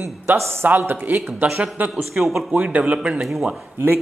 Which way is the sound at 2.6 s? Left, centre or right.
Right.